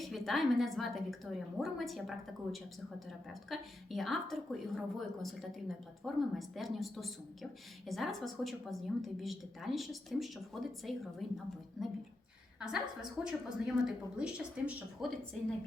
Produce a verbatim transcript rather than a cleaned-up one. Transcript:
Вітаю, мене звати Вікторія Муромець, я практикуюча психотерапевтка і авторкою ігрової консультативної платформи «Майстерня стосунків». І зараз вас хочу познайомити більш детальніше з тим, що входить в цей ігровий набір. А зараз вас хочу познайомити поближче з тим, що входить в цей набір.